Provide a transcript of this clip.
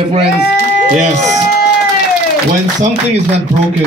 Friends. Yes. When something is not broken,